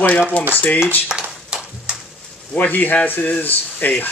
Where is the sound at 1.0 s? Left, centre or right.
Centre.